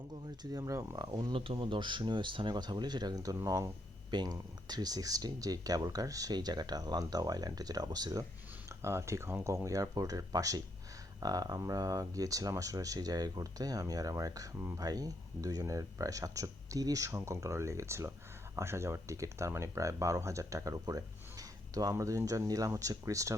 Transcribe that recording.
হংকংয়ের যদি আমরা অন্যতম দর্শনীয় স্থানের কথা বলি, সেটা কিন্তু নং পেং 360 যে ক্যাবল কার, সেই জায়গাটা লান্তাও আইল্যান্ডে যেটা অবস্থিত, ঠিক হংকং এয়ারপোর্টের পাশেই। আমরা গিয়েছিলাম আসলে সেই জায়গায় ঘুরতে, আমি আর আমার এক ভাই, দুজনের প্রায় 730 Hong Kong dollar লেগেছিল আসা যাওয়ার টিকিট, তার মানে প্রায় 12,000 টাকার উপরে। তো আমরা দুজন যখন নিলাম হচ্ছে ক্রিস্টাল।